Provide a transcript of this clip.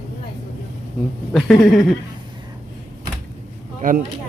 อัน